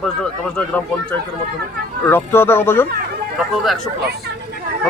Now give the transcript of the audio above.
কাপাসডাঙ্গা গ্রাম পঞ্চায়েতের মাধ্যমে। রক্তদাতা কতজন? রক্তদাতা 100 প্লাস।